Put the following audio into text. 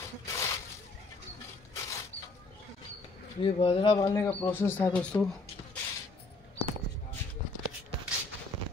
ये बाजरा बांधने का प्रोसेस था दोस्तों।